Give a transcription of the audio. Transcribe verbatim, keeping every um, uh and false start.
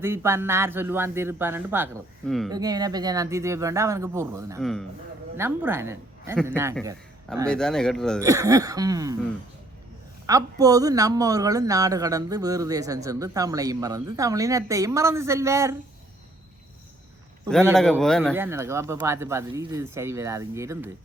தீர்ப்பான் யார் சொல்லுவான் தீர்ப்பான்னு பார்க்கறது. ம். எங்க என்ன பிரச்சனை நான் தீர்த்து வைப்பேன்டா அவனுக்கு போடுறது. நான் ம் நம்புறான் என்ன நாங்கள். நம்பி தானே கட்டுறது. ம். ம். அப்போது நம்மவர்களும் நாடு கடந்து வேறு தேசம் சென்று தமிழையும் மறந்து தமிழினத்தையும் மறந்து செல்வார். இதான் நடக்க போகுது என்ன? இதான் நடக்கும். அப்ப பார்த்து பார்த்துட்டு இது சரி வராது இங்க இருந்து.